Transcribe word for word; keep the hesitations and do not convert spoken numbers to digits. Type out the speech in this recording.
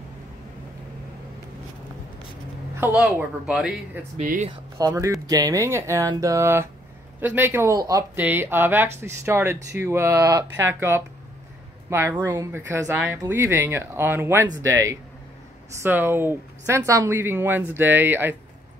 Hello everybody, it's me, Palmer Dude Gaming, and uh, just making a little update. I've actually started to uh, pack up my room because I am leaving on Wednesday. So, since I'm leaving Wednesday, I